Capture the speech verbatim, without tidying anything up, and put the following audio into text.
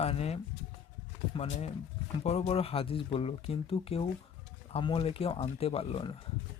মানে মানে বড় বড় হাদিস বললো, কিন্তু কেউ আমলে কেউ আনতে পারলো না।